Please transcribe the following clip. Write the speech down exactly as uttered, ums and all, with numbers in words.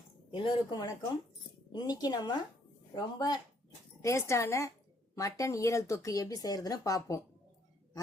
எல்லோருக்கும் வணக்கம். இன்னைக்கு நம்ம ரொம்ப டேஸ்டான மட்டன் ஈரல் தொக்கு எப்படி செய்யறதுன்னு பார்ப்போம்.